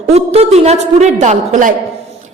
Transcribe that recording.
উত্তর দিনাজপুরের ডালখোলায়।